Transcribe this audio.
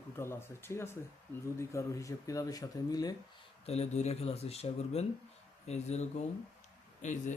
Total আছে, ঠিক আছে। যদি কারো হিসেব কিতাবের সাথে মিলে তাহলে ধরে খেলার চেষ্টা করবেন। এই যেরকম এই যে।